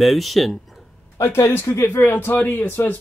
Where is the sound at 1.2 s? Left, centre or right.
Left.